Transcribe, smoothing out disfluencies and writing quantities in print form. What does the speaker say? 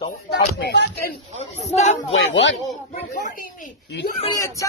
Don't touch me. Stop Wait, what? Recording me. You already.